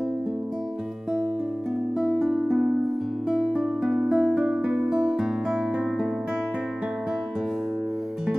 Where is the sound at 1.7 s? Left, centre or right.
Centre.